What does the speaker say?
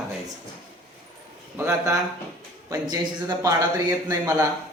भागायचं. बघा, आता 85चा तर पाढा तर येत नाही मला.